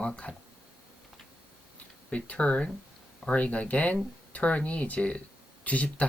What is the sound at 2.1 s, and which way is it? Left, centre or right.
Speech, left.